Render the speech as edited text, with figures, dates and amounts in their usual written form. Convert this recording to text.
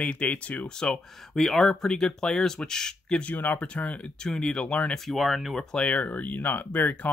Made day 2. So we are pretty good players, which gives you an opportunity to learn if you are a newer player or you're not very